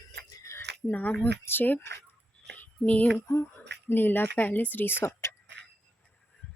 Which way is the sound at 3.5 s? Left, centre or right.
Left.